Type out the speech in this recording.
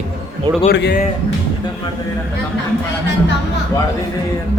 ಹುಡುಗರಿಗೆ ಇದನ್ನ ಮಾಡ್ತಾ. ಹೊಡೆದಿದ್ದೀ ಅಂತ.